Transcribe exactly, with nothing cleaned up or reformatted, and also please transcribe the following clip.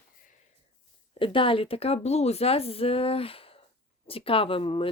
Далі така блуза з цікавим.